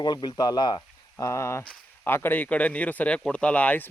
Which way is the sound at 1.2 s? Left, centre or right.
Left.